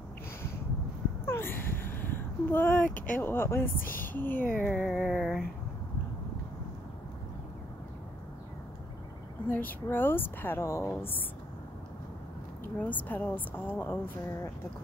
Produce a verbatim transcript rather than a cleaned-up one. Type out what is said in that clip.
Look at what was here. And there's rose petals. Rose petals all over the